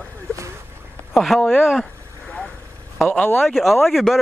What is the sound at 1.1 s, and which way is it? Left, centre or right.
Speech, centre.